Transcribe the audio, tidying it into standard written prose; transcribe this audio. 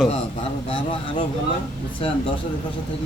হ্যাঁ, 12 আরো ভালো, বুঝছেন? 10-এর পাশে থাকলে।